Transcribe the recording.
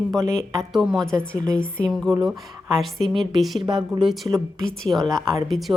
বলে এত মজা ছিল এই সিমগুলো। আর সিমের বেশিরভাগগুলোই ছিল বিচিওয়ালা, আর বিচি।